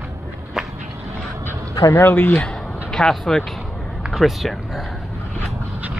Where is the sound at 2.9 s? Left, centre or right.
Centre.